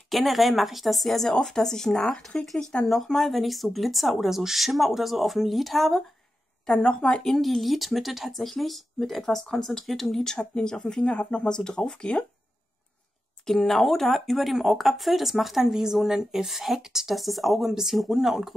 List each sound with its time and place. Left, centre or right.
0.1 s speech: centre
6.8 s speech: left
7.2 s speech: centre
13.5 s speech: centre
17.1 s speech: centre